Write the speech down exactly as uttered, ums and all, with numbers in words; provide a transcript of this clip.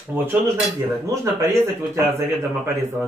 Вот, что нужно сделать? Нужно порезать, вот я заведомо порезала.